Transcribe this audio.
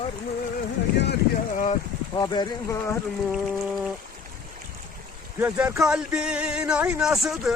Var mı yar yar, haberin var mı? Gözler kalbin aynasıdır.